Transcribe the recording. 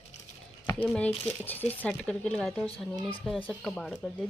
ये मैंने इतने अच्छे से सेट करके लगाया था और सानू ने इसका ऐसा कबाड़ कर दिया।